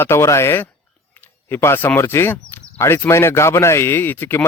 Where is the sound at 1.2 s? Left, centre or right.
Left.